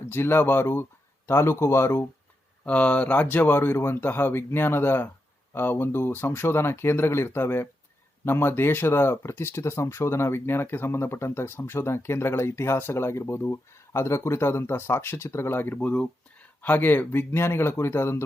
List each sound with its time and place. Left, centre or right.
0.0 s speech: left
2.6 s speech: centre